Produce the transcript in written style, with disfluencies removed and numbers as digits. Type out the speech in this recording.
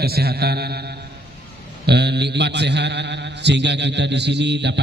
Kesehatan, nikmat sehat, sehingga kita di sini dapat.